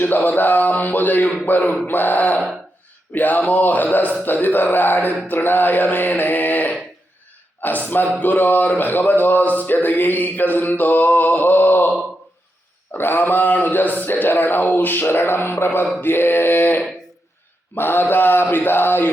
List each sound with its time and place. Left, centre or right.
0.0 s speech: left
12.9 s speech: left